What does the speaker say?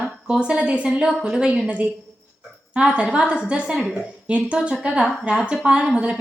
కోసల దేశంలో కొలువయ్యున్నది. ఆ తర్వాత సుదర్శనుడు ఎంతో చక్కగా రాజ్యపాలన మొదలు.